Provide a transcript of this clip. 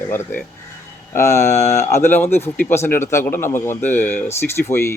வருது. அதில் வந்து 50% எடுத்தால் கூட நமக்கு வந்து 65.